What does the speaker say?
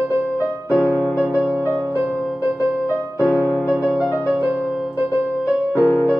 (no speech)